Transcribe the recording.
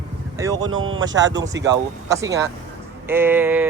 Ayoko nung masyadong sigaw kasi nga, eh,